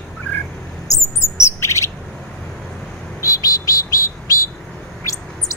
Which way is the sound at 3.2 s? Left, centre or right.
Left.